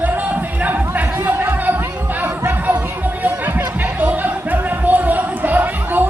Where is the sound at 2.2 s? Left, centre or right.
Right.